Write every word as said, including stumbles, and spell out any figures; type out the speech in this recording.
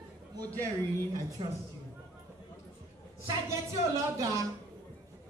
Mo jẹ́rìí yín, I trust you. Ṣàjẹ́ tí ò lọ́gàá.